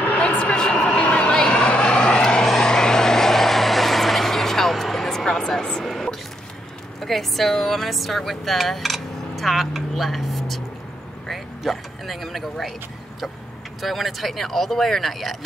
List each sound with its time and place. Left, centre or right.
0.2 s a sound: left
1.3 s vehicle: centre
7.0 s speech: centre
13.7 s speech: centre